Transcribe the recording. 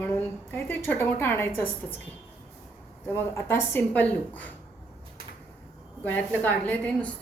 म्हणून काहीतरी छोटं मोठं आणायचं असतंच की. तर मग आता सिम्पल लुक, गळ्यातलं काढलं ते नुसतं.